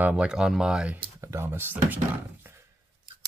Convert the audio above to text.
Like on my Adamas, there's not.